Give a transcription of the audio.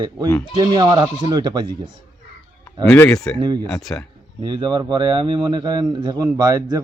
ওই টেমি আমার হাতে ছিল, ওইটা পাইজি গেছে, নিভে গেছে। নিভে গেছে। আচ্ছা। নিভে যাওয়ার পরে আমি মনে করেন যখন বাইর।